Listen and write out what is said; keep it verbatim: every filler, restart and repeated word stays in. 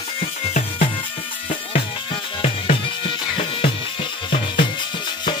(no speech)